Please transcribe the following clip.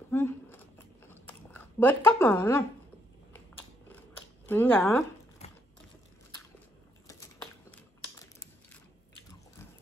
เบิดกับหมอเนาะ มันอย่าง